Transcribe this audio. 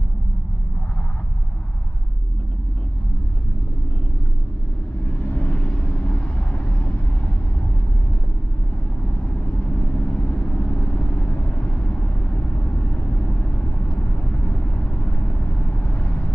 (no speech)